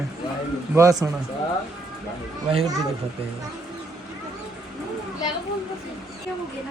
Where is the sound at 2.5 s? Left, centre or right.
Right.